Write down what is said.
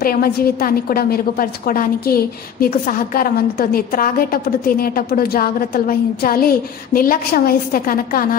ప్రేమ జీవితాన్ని కూడా మెరుగుపరచుకోవడానికి మీకు సహకారం అందుతుంది. త్రాగేటప్పుడు తినేటప్పుడు జాగ్రత్తలు వహించాలి. నిర్లక్ష్యం వహిస్తే కనుక.